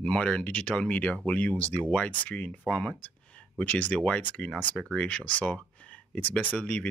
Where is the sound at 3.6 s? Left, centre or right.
Left.